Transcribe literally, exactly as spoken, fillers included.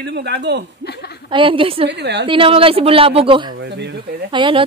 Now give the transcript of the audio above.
Mo gago. Ayan guys. Oh. Tingnan mo guys si Bulabog oh. Ayan oh.